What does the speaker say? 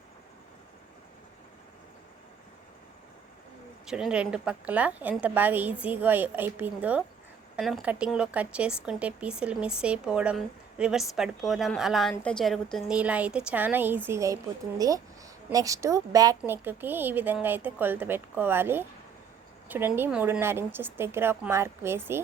చూడండి, రెండు పక్కల ఎంత బాగా ఈజీగా అయిపోయిందో. మనం కటింగ్లో కట్ చేసుకుంటే పీసులు మిస్ అయిపోవడం, రివర్స్ పడిపోవడం అలా అంతా జరుగుతుంది. ఇలా అయితే చాలా ఈజీగా అయిపోతుంది. నెక్స్ట్ బ్యాక్ నెక్కి ఈ విధంగా అయితే కొలత పెట్టుకోవాలి. చూడండి, 3.5 ఇంచెస్ దగ్గర ఒక మార్క్ వేసి.